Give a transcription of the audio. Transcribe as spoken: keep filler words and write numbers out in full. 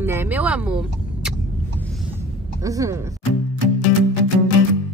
Né, meu amor? Uhum.